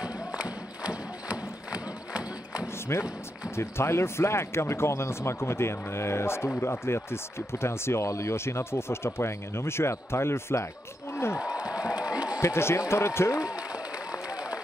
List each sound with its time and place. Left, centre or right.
0.0 s music: centre
2.9 s speech: left
8.1 s speech: left
11.6 s crowd: centre
12.4 s speech: left
14.1 s a sound: centre